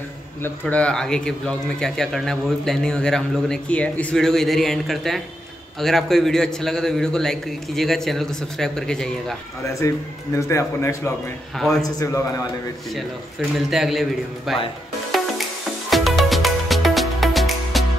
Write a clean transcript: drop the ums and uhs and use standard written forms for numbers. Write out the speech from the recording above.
मतलब थोड़ा आगे के ब्लॉग में क्या क्या करना है वो भी प्लानिंग वगैरह हम लोगों ने की है। इस वीडियो को इधर ही एंड करते हैं। अगर आपको ये वीडियो अच्छा लगा तो वीडियो को लाइक कीजिएगा, चैनल को सब्सक्राइब करके जाइएगा। और ऐसे ही मिलते हैं आपको नेक्स्ट ब्लॉग में। हाँ। बहुत अच्छे से ब्लॉग आने वाले हैं, वेट कीजिए। चलो फिर मिलते हैं अगले वीडियो में, बाय। बाय।